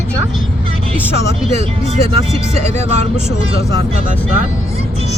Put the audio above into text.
İnşallah bir de biz de nasipse eve varmış olacağız arkadaşlar.